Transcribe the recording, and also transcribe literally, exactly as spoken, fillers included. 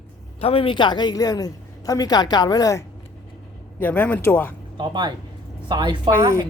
ถ้าไม่มีการ์ดก็อีกเรื่องหนึ่งถ้ามีการ์ดการ์ดไว้เลย เดี๋ยวแม่ให้มันจั่ว ต่อไป สายฟ้าแห่ง